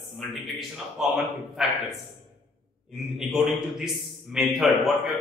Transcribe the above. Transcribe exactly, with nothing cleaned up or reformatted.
Multiplication of common factors. In according to this method, what we are